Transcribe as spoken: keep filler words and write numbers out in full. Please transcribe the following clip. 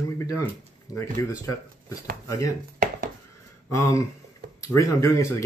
And we'd be done. And I can do this step this again. Um, the reason I'm doing this again.